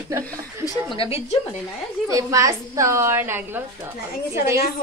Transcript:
Bisag mga video man na. Si Pastor nagluto. Ang isa ra.